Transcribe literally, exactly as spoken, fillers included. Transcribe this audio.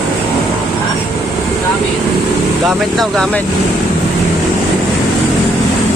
Ha? Gamit. Gamit daw, gamit.